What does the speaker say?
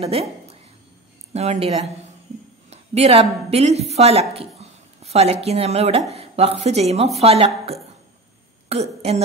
വേണ്ടിയില്ല. ബി റബ്ബിൽ ഫലക്കി, ഫലക്കി എന്ന് നമ്മളിവിടെ വഖഫ് ചെയ്യുമ്പോൾ ഫലക്ക് എന്ന്.